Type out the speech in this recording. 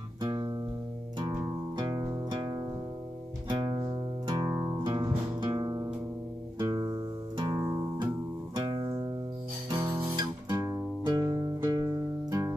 (no speech)